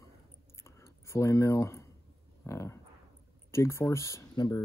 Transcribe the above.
Fully mill Jigforce number